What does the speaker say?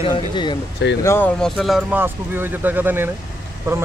ചെയ്യുന്നുണ്ട്. പിന്നെ ഓൾമോസ്റ്റ് എല്ലാവരും മാസ്ക് ഉപയോഗിച്ചിട്ടൊക്കെ തന്നെയാണ്.